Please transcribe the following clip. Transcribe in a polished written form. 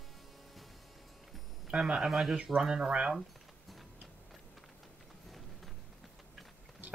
Am I just running around?